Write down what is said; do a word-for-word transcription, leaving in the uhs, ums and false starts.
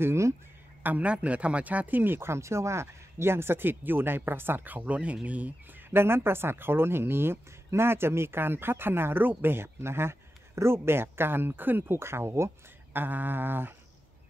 ถึง อำนาจเหนือธรรมชาติที่มีความเชื่อว่ายังสถิตอยู่ในปราสาทเขาล้นแห่งนี้ ดังนั้นปราสาทเขาล้นแห่งนี้น่าจะมีการพัฒนารูปแบบนะฮะรูปแบบการขึ้นภูเขาอ่า